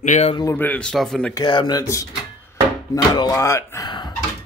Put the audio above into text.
Yeah, a little bit of stuff in the cabinets. Not a lot.